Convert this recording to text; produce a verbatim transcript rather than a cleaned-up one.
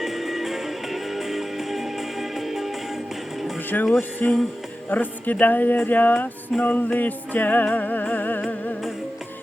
Вже осінь розкидає рясно листя.